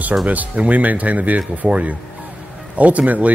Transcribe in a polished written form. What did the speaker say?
Service, and we maintain the vehicle for you. Ultimately,